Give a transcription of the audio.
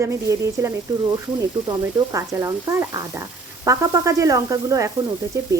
আমি দিয়ে দিয়েছিলাম একটু রসুন, একটু টমেটো, কাঁচা লঙ্কা আর আদা। পাকা পাকা যে লঙ্কাগুলো এখন উঠেছে।